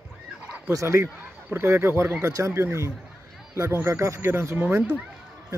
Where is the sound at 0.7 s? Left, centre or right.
Right.